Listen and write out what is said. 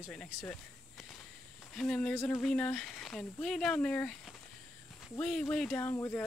Right next to it. And then there's an arena, and way down there, way, way down where